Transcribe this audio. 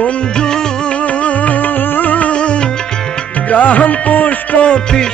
বন্ধু, গ্রাম post office.